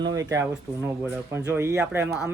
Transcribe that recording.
ન હોય કે આ વસ્તુ ન બોલાવે, પણ જો એ આપણે આમ.